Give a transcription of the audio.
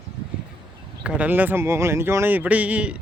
കടലിലെ സംഭവങ്ങൾ എനിക്ക് തോന്നുന്നത് ഇവിടെ ഈ